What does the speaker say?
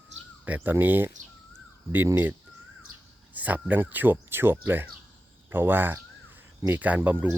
แต่ตอนนี้ ดินนี่ สับดังฉวบฉวบเลย เพราะว่า มีการบำรุง